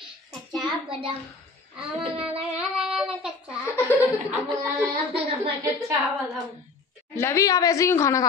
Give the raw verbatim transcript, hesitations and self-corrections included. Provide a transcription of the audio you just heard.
कच्चा बादाम कच्चा। लवी, आप ऐसे क्यों खाना खा?